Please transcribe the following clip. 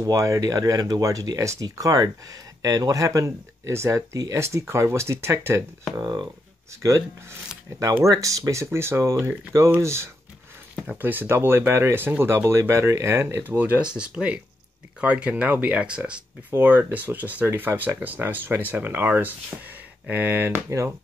Wire, the other end of the wire to the SD card. And what happened is that the SD card was detected. So it's good. It now works basically. So here it goes. I place a AA battery, a single AA battery, and it will just display. The card can now be accessed. Before, this was just 35 seconds. Now it's 27 hours. And you know,